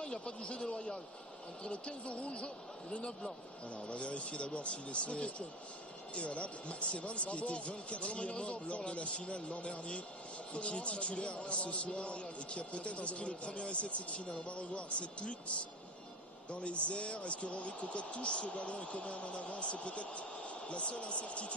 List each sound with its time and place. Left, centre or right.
0.0 s speech: left
3.7 s speech: left
16.5 s speech: left